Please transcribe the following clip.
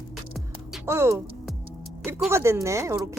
어휴, 입고가 됐네. 요렇게.